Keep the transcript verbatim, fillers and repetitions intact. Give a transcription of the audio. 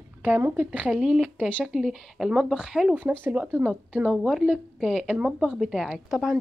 كان ممكن تخلي لك شكل المطبخ حلو وفي نفس الوقت تنور لك المطبخ بتاعك. طبعا.